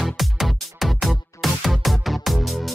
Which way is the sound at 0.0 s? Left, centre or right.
Centre.